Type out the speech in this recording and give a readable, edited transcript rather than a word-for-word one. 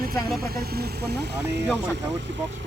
चांगल्या प्रकारे तुम्ही उत्पन्न घेऊ शकता. आणि आपण ह्या वर्षी बॉक्स.